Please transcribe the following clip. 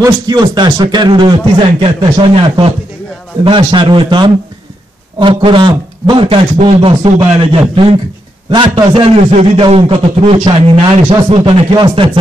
Most kiosztásra kerülő 12-es anyákat vásároltam, akkor a barkácsboltban szóba elegyedtünk. Látta az előző videónkat a Trócsányinál, és azt mondta neki, azt tetszett.